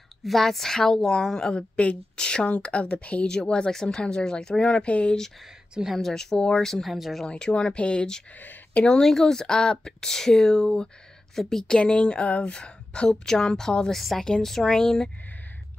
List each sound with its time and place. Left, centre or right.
0.2 s speech: centre
1.5 s a woman's voice: left
3.3 s speech: centre
5.4 s speech: centre
6.0 s speech: centre
7.2 s speech: centre
8.4 s a sound: left
8.8 s a woman's voice: centre
11.6 s a woman's voice: centre
13.9 s a woman's voice: centre